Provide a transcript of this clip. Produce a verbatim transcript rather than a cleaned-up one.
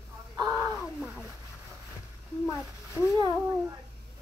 Oh my, my, no.